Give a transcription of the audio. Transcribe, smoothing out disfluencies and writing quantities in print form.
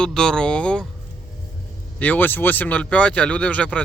Тут дорогу. І ось 8:05, а люди вже працюють.